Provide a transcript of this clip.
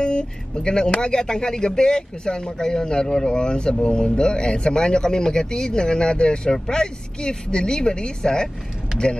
Magandang umaga, tanghali, gabi, kung saan man kayo naroroon sa buong mundo. And samahan nyo kami maghatid ng another surprise gift delivery sa General.